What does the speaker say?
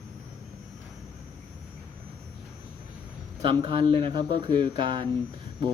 สำคัญเลยนะครับก็คือการโบ